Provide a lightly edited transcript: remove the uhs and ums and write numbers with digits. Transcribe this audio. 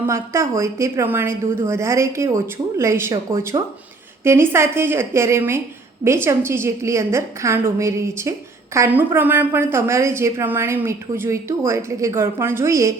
માગતા હોય તે પ્રમાણે દૂધ વધારે કે ઓછું લઈ શકો છો. તેની સાથે જ અત્યારે મેં 2 ચમચી જેટલી અંદર ખાંડ ઉમેરી છે. ખાંડનું પ્રમાણ પણ તમારે જે પ્રમાણે મીઠું જોઈતું હોય, એટલે કે ગળપણ જોઈએ.